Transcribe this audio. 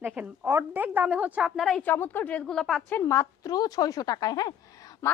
দেখেন অর্ধেক দামে হচ্ছে আপনারা এই চমৎকার ড্রেসগুলো পাচ্ছেন মাত্র 600 টাকায়। হ্যাঁ।